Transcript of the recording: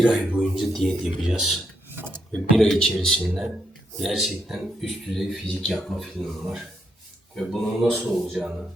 Bir ay boyunca diyet yapacağız. Ve bir ay içerisinde gerçekten üst düzey fizik yapma planım var. Ve bunun nasıl olacağını,